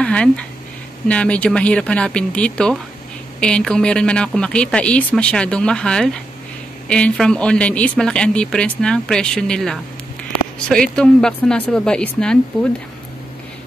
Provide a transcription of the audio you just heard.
Na medyo mahirap hanapin dito. And kung meron man ako makita is masyadong mahal. And from online is malaki ang difference ng presyo nila. So itong box na nasa baba is non-food.